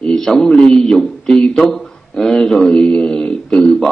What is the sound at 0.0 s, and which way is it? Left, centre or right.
A man's voice, centre.